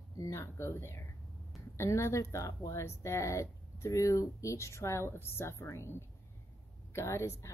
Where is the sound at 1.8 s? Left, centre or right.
Left.